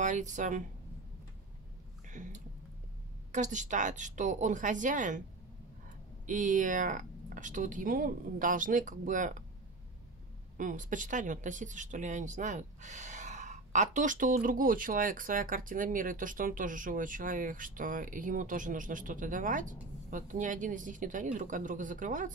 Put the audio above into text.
Говорится, каждый считает, что он хозяин, и что вот ему должны как бы с почитанием относиться, что ли, я не знаю. А то, что у другого человека своя картина мира, и то, что он тоже живой человек, что ему тоже нужно что-то давать, вот ни один из них не они друг от друга закрываются.